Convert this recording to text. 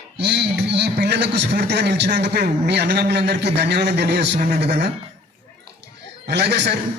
ఈ పిల్లలకు స్ఫూర్తిగా నిలిచినందుకు మీ అన్నదమ్ములందరికీ ధన్యవాదాలు తెలియజేస్తున్నాం కదా. అలాగే సార్.